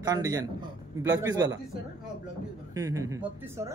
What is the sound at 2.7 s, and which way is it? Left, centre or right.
Speech, centre.